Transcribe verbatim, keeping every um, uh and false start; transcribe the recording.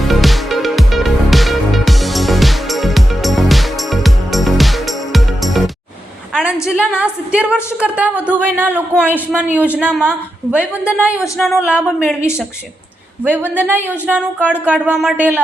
આણંદ જિલ્લાના સિત્તેર વર્ષ કરતાં વધુ વયના લોકો આયુષ્માન યોજનામાં વયવંદના યોજનાનો લાભ મેળવી શકશે. વયવંદના યોજનાનું કાર્ડ કાઢવા માટે.